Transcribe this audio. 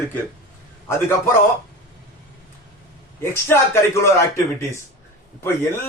இருக்கு. அதுக்கப்புறம் extra curricular activities. இப்ப.